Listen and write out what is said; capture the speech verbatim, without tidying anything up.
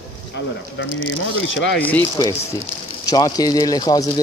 Allora, dammi i moduli, ce l'hai? Sì, questi. C'ho anche delle cose.